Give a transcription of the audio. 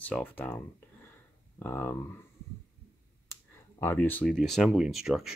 Itself down. Obviously, the assembly instructions.